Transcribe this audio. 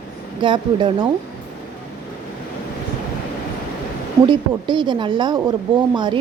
Gap விடணும். முடி போட்டு இதை நல்லா ஒரு போ மாதிரி.